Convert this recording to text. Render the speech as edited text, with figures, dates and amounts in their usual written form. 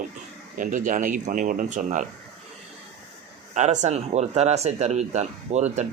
என்று ஜானகி பணிவுடன் சொன்னாள். அரசன் ஒரு தராசை தருவித்தான். ஒரு தட்டு.